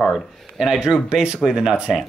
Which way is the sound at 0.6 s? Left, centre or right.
Centre.